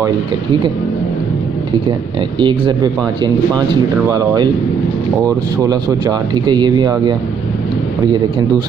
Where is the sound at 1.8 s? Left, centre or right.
Centre.